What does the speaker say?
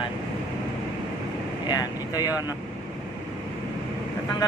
Ayan, ito yon. Tatanggal.